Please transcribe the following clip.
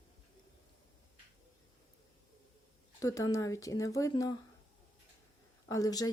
Тут навіть і не видно, але вже.